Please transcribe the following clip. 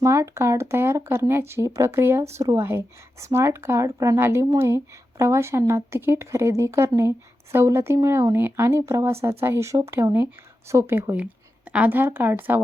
Smart card तयार करण्याची प्रक्रिया सुरू आहे. स्मार्ट कार्ड प्रणालीमुळे प्रवाशांना तिकीट खरेदी करणे, सवलती मिळवणे आणि प्रवासाचा हिशोब ठेवणे सोपे होईल. आधार कार्डचा.